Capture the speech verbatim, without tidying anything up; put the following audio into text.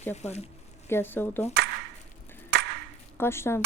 Yaparım. Gelse o da. Kaç tane?